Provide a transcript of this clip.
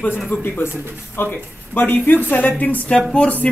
50%. Okay, but if you selecting step or